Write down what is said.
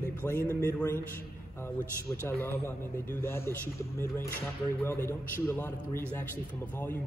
They play in the mid-range, which I love. I mean, they do that. They shoot the mid-range shot very well. They don't shoot a lot of threes, actually, from a volume.